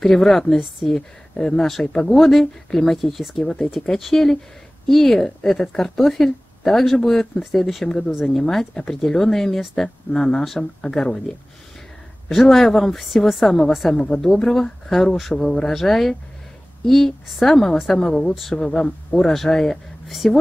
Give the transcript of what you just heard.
Превратности нашей погоды, климатические вот эти качели. И этот картофель также будет в следующем году занимать определенное место на нашем огороде. Желаю вам всего самого-самого доброго, хорошего урожая и самого-самого лучшего вам урожая. Всего.